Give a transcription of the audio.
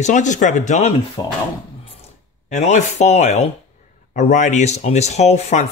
Is I just grab a diamond file and I file a radius on this whole front